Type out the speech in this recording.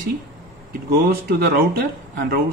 It goes to the router and